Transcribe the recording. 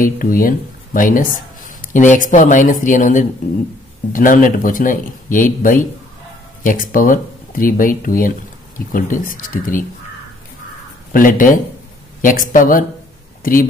2n minus இந்த x power minus 3n வந்து denominator போச்சுன்னா 8 by x power 3 by 2n equal to 63. இப்போ let x power 3.